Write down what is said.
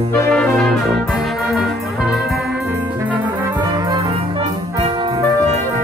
(no speech)